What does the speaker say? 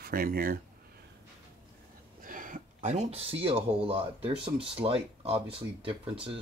Frame here. I don't see a whole lot. There's some slight, obviously, differences.